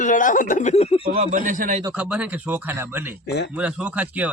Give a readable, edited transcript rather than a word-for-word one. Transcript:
ચડાવો તમે. પૌવા બને છે ને એ તો ખબર છે કે સોખાના બને. હે? મુરા સોખા જ કહેવાય.